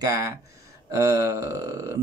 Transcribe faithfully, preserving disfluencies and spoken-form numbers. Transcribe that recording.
ការអឺ។